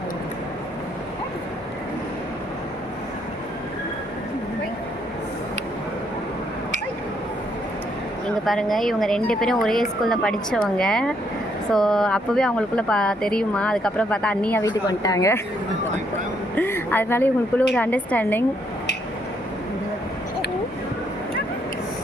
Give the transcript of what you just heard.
இங்கே பாருங்கள், இவங்க ரெண்டு பேரும் ஒரே ஸ்கூலில் படித்தவங்க. ஸோ அப்போவே அவங்களுக்குள்ள தெரியுமா. அதுக்கப்புறம் பார்த்தா அண்ணியா வீட்டுக்கு வந்துட்டாங்க. அதனால இவங்களுக்குள்ள ஒரு அண்டர்ஸ்டாண்டிங்.